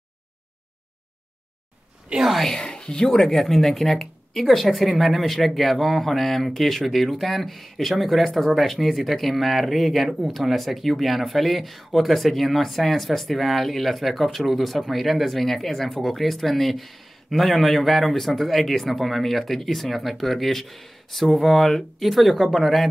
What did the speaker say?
Jaj, jó reggelt mindenkinek! Igazság szerint már nem is reggel van, hanem késő délután, és amikor ezt az adást nézitek, én már régen úton leszek Ljubljana felé, ott lesz egy ilyen nagy Science Fesztivál, illetve kapcsolódó szakmai rendezvények, ezen fogok részt venni. Nagyon-nagyon várom, viszont az egész napom emiatt egy iszonyat nagy pörgés. Szóval itt vagyok abban a